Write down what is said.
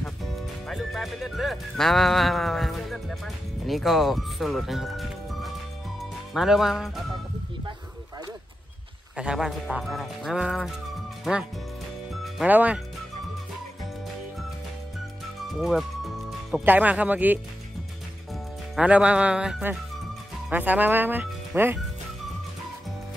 ครับ ไปลูกไปไปเล่นเด้อ มามามามามา เล่นแล้วไป อันนี้ก็สลุดนะครับ มาเร็วมามา ไปกับพี่จีไปไปเด้อ ไปทางบ้านคุณตาก็ได้มามามามา มาแล้วมา โอ้แบบ ตกใจมากครับเมื่อกี้ มาเร็วมามามามา มาสามามามามา